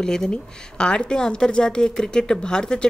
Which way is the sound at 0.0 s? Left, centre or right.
Centre.